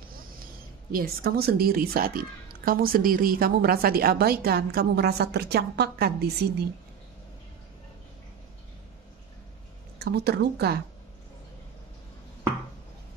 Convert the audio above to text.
Yes, kamu sendiri saat ini. Kamu sendiri, kamu merasa diabaikan, kamu merasa tercampakkan di sini. Kamu terluka.